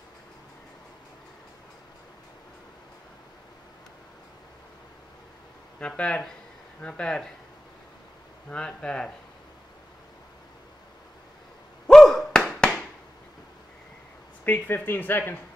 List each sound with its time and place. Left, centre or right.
5.8 s speech: centre
8.5 s speech: centre
11.9 s thunk: centre
14.4 s speech: left